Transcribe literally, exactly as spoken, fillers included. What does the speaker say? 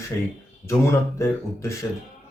সেই যমুনাদের উদ্দেশ্যে।